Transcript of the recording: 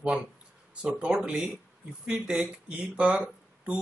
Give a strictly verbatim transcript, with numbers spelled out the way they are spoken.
one. So totally, if we take e power two.